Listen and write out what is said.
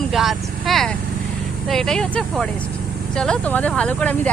গাছ। হ্যাঁ, তো এটাই হচ্ছে ফরেস্ট। চলো তোমাদের ভালো করে আমি।